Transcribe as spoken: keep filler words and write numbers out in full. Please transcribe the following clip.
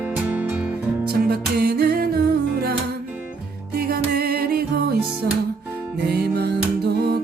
창밖에는 우울한 비가 내리고 있어. 내 마음도.